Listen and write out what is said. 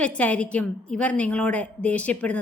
വെച്ചായിരിക്കും ഇവർ നിങ്ങളോട് ദേഷ്യപ്പെടുന്നത്.